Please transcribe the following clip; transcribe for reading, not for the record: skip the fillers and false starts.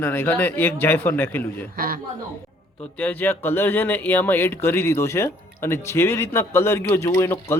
નાખ્યા અને એક જાયફળ નાખેલું છે. હા. તો અત્યારે જે આ કલર છે ને એ આમાં એડ કરી દીધો છે અને જેવી રીતના કલર ગયો, જુઓ એનો કલર.